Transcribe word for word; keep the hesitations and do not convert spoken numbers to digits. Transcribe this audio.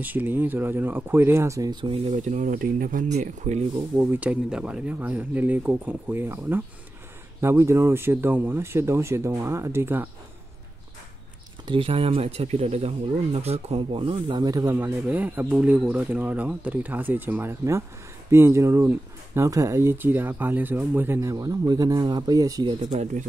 ရှိလင်ဆိုတော့ ကျွန်တော်အခွေတဲ့ဟာဆိုရင်ဆိုရင်လည်းပဲ ကျွန်တော်တို့ဒီနံပါတ်နှစ်အခွေလေးကိုပို့ပြီးကြိုက်နေတတ်ပါတယ်ဗျာ။ ဘာလို့နှစ်လေးကိုခွန်အခွေရပါတော့။ နောက်ပြီးကျွန်တော်တို့ရှစ်သုံးပေါ့နော်။ ရှစ်သုံး ရှစ်သုံးကအဓိကသတိထားရမယ့်အချက်ဖြစ်တဲ့အတွက်ကြောင့်မို့လို့ နံပါတ်ခွန်ပေါ့နော်။ လာမယ့်တစ်ပတ်မှာလည်းပဲအပူလေးကိုတော့ကျွန်တော်တို့သတိထားစေချင်ပါတယ်ခင်ဗျာ။ ပြီးရင်ကျွန်တော်တို့နောက်ထပ်အရေးကြီးတာဘာလဲဆိုတော့ မွေးဂဏန်းပေါ့နော်။ မွေးဂဏန်းကပိတ်ရက်ရှိတဲ့တစ်ပတ်အတွင်းဆို